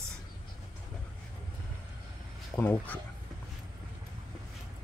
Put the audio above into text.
この奥。